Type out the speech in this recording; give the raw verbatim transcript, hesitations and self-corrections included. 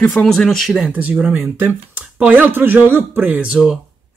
Più famosa in Occidente sicuramente. Poi altro gioco che ho preso.